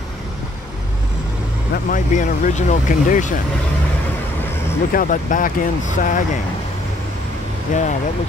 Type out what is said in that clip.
That might be in original condition. Look how that back end's sagging. Yeah, that looks